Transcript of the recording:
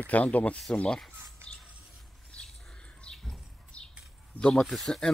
Bir tane domatesim var. Domatesin en